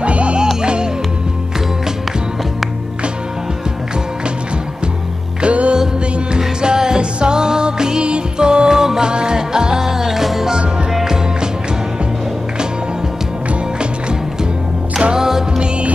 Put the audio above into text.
Me. The things I saw before my eyes taught me.